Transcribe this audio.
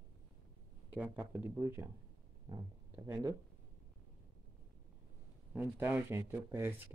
Aqui é uma capa de bujão. Ó, tá vendo? Então, gente, eu peço que